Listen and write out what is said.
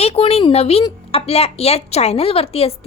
कोणी नवीन आपल्या या चॅनलवरती असतील.